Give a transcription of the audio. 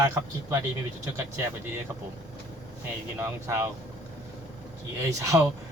ครับคิดว่าดีไม่เป็นจุดช่วยกันแชร์ไปเยอะๆครับผม ให้พี่น้องชาว ขี่เอ้ยชาว